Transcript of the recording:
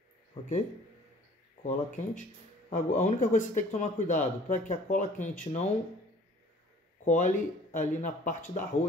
Ok? Cola quente. A única coisa que você tem que tomar cuidado para que a cola quente não cole ali na parte da rosca.